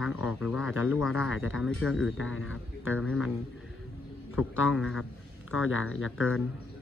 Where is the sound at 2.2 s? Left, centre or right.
Left.